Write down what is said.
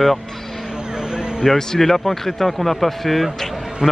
Il y a aussi les lapins crétins qu'on n'a pas fait. On